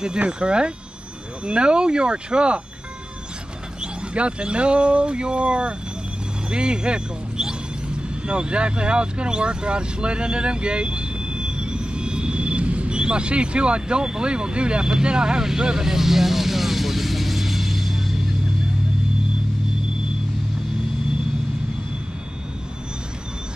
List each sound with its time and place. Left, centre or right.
0.3 s speech: right
3.8 s speech: right; by 18.1 s centre